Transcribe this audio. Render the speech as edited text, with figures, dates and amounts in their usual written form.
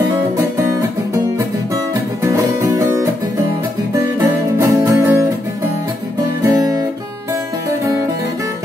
(no speech)